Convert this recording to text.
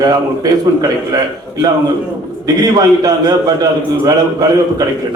அவங்களுக்கு பிளேஸ்மெண்ட் கிடைக்கல, இல்லை அவங்க டிகிரி வாங்கிட்டாங்க, பட் அதுக்கு வேலைவாய்ப்பு கிடைக்கல.